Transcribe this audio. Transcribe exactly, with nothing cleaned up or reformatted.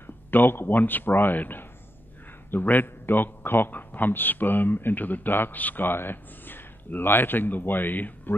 Dog wants bride. The red dog cock pumps sperm into the dark sky, lighting the way.